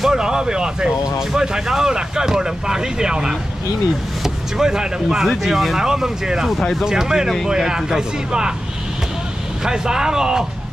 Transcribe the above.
尾落好卖偌济？一尾菜较好啦，盖无200起跳啦。以你一尾菜200 50几年来我问一下啦。住台中两尾两尾啊，开400，开35。